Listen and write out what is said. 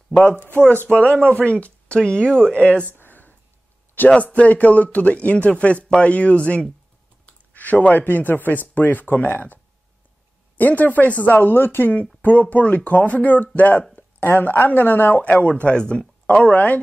But first, what I'm offering to you is just take a look to the interface by using show IP interface brief command. Interfaces are looking properly configured that, and I'm gonna now advertise them. Alright.